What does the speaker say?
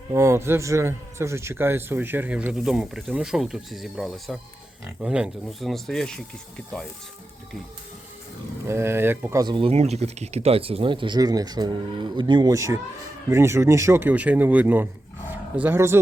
О, це вже чекає своєї черги вже додому прийти. Ну що ви тут всі зібралися? Ну, гляньте, ну це настоящий якийсь китаєць. Такий. Як показували в мультику таких китайців, знаєте, жирних, що одні очі, вірніше, одні щоки, очей не видно. Загрозили.